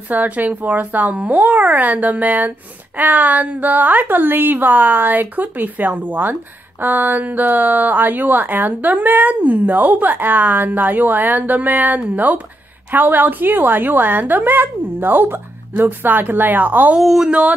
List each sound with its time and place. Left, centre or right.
0.1 s speech: right
17.0 s speech: centre
17.3 s a sound: centre